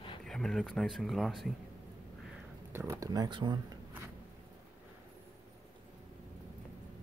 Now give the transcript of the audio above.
Yeah, I mean, it looks nice and glossy. Start with the next one.